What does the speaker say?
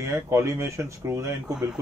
हैं, collimation screws हैं, इनको बिल्कुल।